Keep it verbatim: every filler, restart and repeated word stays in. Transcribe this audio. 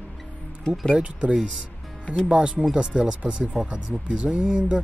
O prédio três. Aqui embaixo muitas telas para serem colocadas no piso ainda.